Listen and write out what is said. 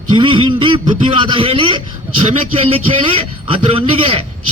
ಕಿವಿ ಹಿಂಡಿ ಬುದ್ಧಿವಾದ ಹೇಳಿ ಕ್ಷಮೆ ಕೇಳಲಿಕ್ಕೆ ಹೇಳಿ ಅದರೊಂದಿಗೆ.